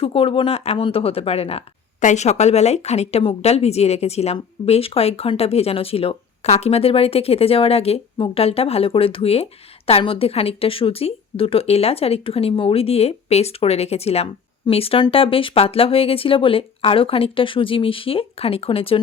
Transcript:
করব না এমন তো হতে পারে না। তাই সকালবেলায় খানিকটা মুগ ডাল ভিজিয়ে রেখেছিলাম, বেশ কয়েক ঘন্টা ভেজানো ছিল। কাকিমাদের বাড়িতে খেতে যাওয়ার আগে মুগ ডালটা ভালো করে ধুয়ে তার মধ্যে খানিকটা সুজি, দুটো এলাচ আর একটুখানি মৌরি দিয়ে পেস্ট করে রেখেছিলাম। মিশ্রণটা বেশ পাতলা হয়ে গেছিলো বলে আরও খানিকটা সুজি মিশিয়ে খানিকক্ষণের জন্য।